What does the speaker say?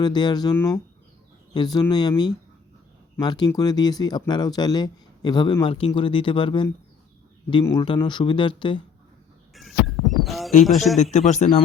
দেওয়ার জন্য, এর জন্যই আমি মার্কিং করে দিয়েছি। আপনারাও চাইলে এভাবে মার্কিং করে দিতে পারবেন ডিম উল্টানোর সুবিধার্থে। এই পাশে দেখতে পাচ্ছেন।